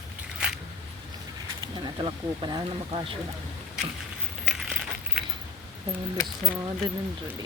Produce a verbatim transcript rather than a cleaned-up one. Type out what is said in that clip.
അങ്ങനെ തിളക്കൂപ്പന, അത് നമുക്ക് ആവശ്യമില്ല. അതുകൊണ്ട് സാധനം റെഡി.